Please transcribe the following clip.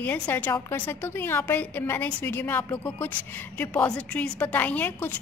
Search out कर सकते हो। तो यहाँ पर मैंने इस वीडियो में आप लोग को कुछ रिपोजिटरीज़ बताई हैं, कुछ।